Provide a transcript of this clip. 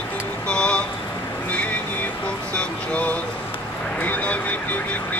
Духа, нині і повсякчас, і на віки віків.